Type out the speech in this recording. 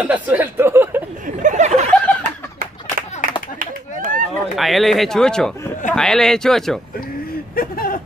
Anda suelto. A él le dije Chucho. A él le dije Chucho.